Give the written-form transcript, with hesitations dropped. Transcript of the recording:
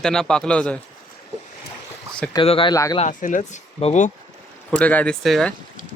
त्यांना पाकलं होतं. शक्यतो काय लागला असेलच. बघू पुढे काय दिसतंय काय.